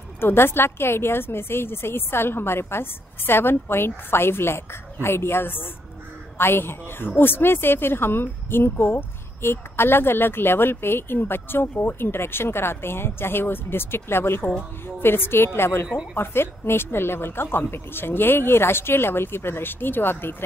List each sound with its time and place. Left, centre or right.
0.2 s a woman's voice: left